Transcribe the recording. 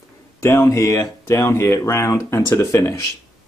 Down here, down here, round and to the finish.